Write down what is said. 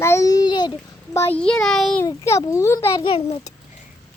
നല്ലൊരു ബയ്യനായി നിൽക്കുക, പൂവും തെരഞ്ഞെടുത്തിട്ട്.